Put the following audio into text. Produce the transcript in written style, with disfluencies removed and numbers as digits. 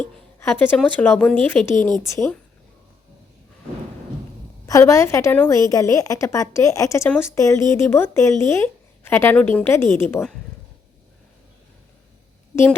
Half চা চামচ লবণ দিয়ে ফেটিয়ে নিচ্ছি। ভালোভাবে ফেটানো হয়ে গেলে একটা পাত্রে 1 চা চামচ তেল দিয়ে দিব। তেল দিয়ে ফেটানো ডিমটা দিয়ে দিব। ডিমটা।